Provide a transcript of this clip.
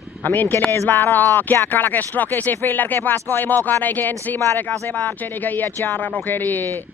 अमीन के लिए इस बार क्या कड़क स्ट्रोक, किसी फील्डर के पास कोई मौका नहीं, गेंद सीमा रेखा से बाहर चली गई है 4 रनों के लिए।